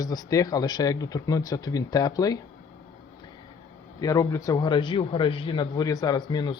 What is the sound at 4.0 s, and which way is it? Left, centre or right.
A man's voice, centre.